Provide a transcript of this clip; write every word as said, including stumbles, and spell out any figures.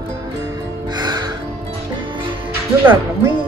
Ну ладно, мы